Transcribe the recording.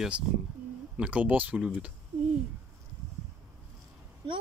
Ест он. На колбасу любит. Ну.